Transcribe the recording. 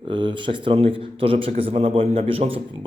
Wszechstronnych, to, że przekazywana była im na bieżąco.